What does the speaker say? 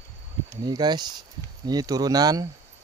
Ini guys, ini turunan.